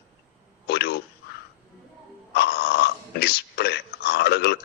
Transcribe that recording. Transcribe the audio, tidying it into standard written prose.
ഒരു ഡിസ്പ്ലേ ആളുകൾക്ക്.